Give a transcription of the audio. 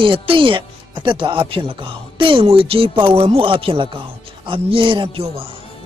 သင်ရဲ့အသက်တာအဖြစ်၎င်းသင်ငွေကြေးပါဝင်မှုအဖြစ်၎င်းအမြဲတမ်းပြောပါ။